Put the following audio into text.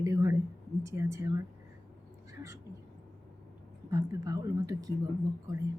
ঘরে নিচে আছে আবার শাশুড়ি। বাপে পাগল মতো কী বক বক করে।